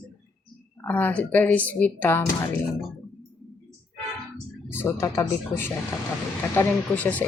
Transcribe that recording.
Very sweet tamarind. So, tatabi ko siya, tatabi. Tatanim ko siya sa